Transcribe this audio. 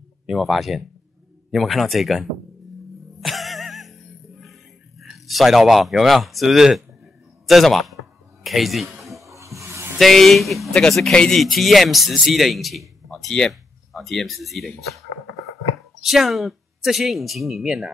你有没有发现？你有没有看到这根？帅到爆，有没有？是不是？这是什么？KZ，这个是 KZ TM10C 的引擎哦，TM 10C 的引擎。像这些引擎里面呢，